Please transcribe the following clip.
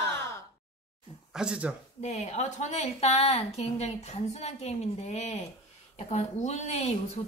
하시죠. 네, 저는 일단 굉장히 단순한 게임인데 약간 운의 요소도.